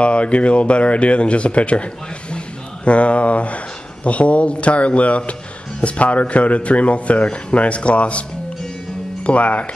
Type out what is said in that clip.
Give you a little better idea than just a picture. The whole entire lift is powder coated, 3 mil thick, nice gloss black.